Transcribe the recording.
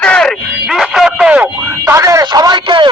নিঃশর্ত তাদের সবাইকে।